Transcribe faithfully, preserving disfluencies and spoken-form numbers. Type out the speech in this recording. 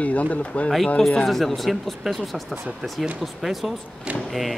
¿Y dónde los puede Hay costos desde doscientos pesos hasta setecientos pesos. Eh,